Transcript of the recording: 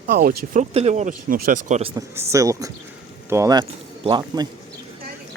А очі фрукти ліворуч, ну ще з корисних ссылок. Туалет платний.